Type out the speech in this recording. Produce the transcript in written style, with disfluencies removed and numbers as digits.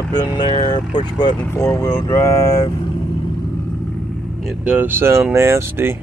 Up in there, push button four-wheel drive. It does sound nasty.